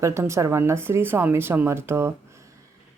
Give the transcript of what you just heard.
प्रथम सर्वांना श्री स्वामी समर्थ.